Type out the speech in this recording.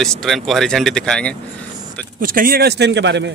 इस ट्रेन को हरी झंडी दिखाएंगे। तो कुछ कहिएगा इस ट्रेन के बारे में।